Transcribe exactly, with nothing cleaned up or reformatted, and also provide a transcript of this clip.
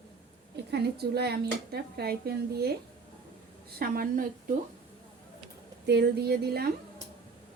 এখানে চুলায় আমি একটা ফ্রাই প্যান দিয়ে সামান্য একটু তেল দিয়ে দিলাম।